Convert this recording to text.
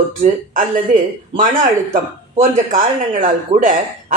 தொற்று அல்லது மன அழுத்தம் போன்ற காரணங்களால் கூட.